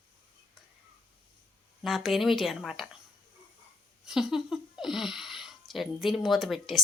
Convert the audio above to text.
నా పెనిమిటి అనమాట. చూడండి, దీన్ని మూత పెట్టేసి.